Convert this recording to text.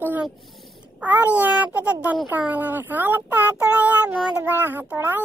हैं। और यहाँ पे तो दनका वाला रखा है, लगता है हथौड़ा यार, बहुत बड़ा हथौड़ा है।